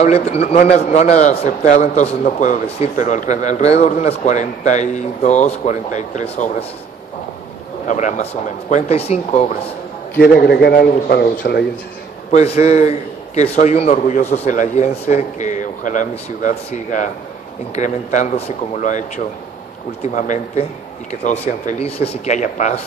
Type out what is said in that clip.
No han aceptado, entonces no puedo decir, pero alrededor de unas 42, 43 obras habrá más o menos, 45 obras. ¿Quiere agregar algo para los celayenses? Pues que soy un orgulloso celayense, que ojalá mi ciudad siga incrementándose como lo ha hecho últimamente y que todos sean felices y que haya paz.